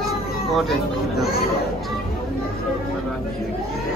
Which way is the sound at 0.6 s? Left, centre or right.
Centre.